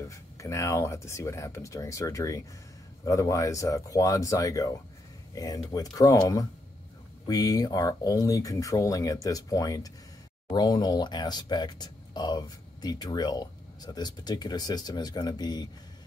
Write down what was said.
Canal, have to see what happens during surgery. But otherwise, quad zygo. And with Chrome, we are only controlling at this point coronal aspect of the drill. So this particular system is going to be